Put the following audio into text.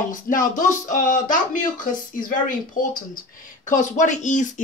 Now, those that mucus is very important because what it is.